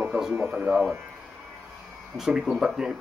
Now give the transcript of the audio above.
Okazům a tak dále. Působí kontaktně i